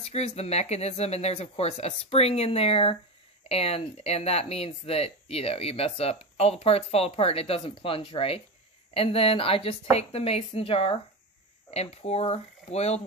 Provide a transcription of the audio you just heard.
Unscrews the mechanism, and there's of course a spring in there, and that means that, you know, you mess up, all the parts fall apart and it doesn't plunge right. And then I just take the mason jar and pour boiled